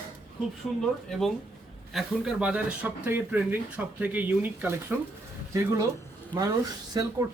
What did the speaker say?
খুব সুন্দর এবং এখনকার বাজারে সব থেকে ট্রেন্ডিং, সব থেকে ইউনিক কালেকশন, যেগুলো মানুষ সেল করতে।